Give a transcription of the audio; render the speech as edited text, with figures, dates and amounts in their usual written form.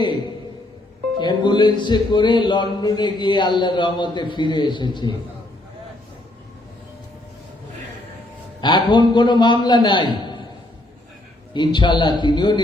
অ্যাম্বুলেন্সে করে লন্ডনে গিয়ে আল্লাহর রহমতে ফিরে এসেছে। এখন কোনো মামলা নাই, ইনশাআল্লাহ তিনিও।